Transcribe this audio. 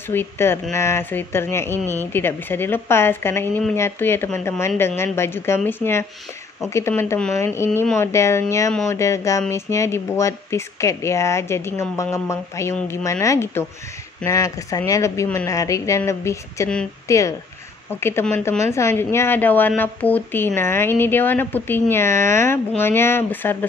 Sweater. Nah, sweaternya ini tidak bisa dilepas karena ini menyatu ya teman-teman dengan baju gamisnya. Oke teman-teman, ini modelnya, model gamisnya dibuat pisket ya, jadi ngembang-ngembang payung gimana gitu. Nah, kesannya lebih menarik dan lebih centil. Oke teman-teman, selanjutnya ada warna putih. Nah, ini dia warna putihnya, bunganya besar-besar.